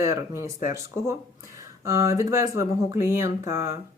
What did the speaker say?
Міністерського. Відвезли мого клієнта.